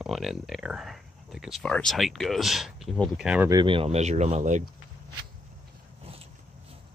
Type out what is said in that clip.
One in there. I think as far as height goes. Can you hold the camera, baby, and I'll measure it on my leg?